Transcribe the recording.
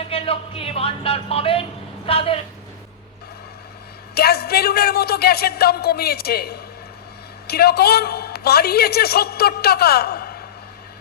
লক্ষ্মীর ভান্ডার পাবেন তাদের। গ্যাস বেলুনের মতো গ্যাসের দাম কমিয়েছে। কিরকম বাড়িয়েছে 70 টাকা।